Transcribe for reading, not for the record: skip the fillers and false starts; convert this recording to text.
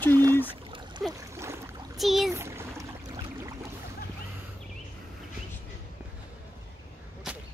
Cheese. Cheese.